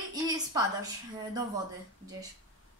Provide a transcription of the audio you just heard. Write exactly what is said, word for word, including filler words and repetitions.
I spadasz e, do wody gdzieś.